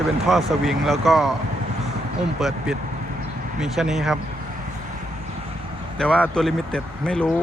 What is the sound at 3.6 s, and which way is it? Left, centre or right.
Speech, centre.